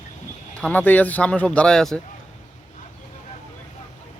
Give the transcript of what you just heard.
থানাতেই আছে, সামনে সব দাঁড়ায় আছে।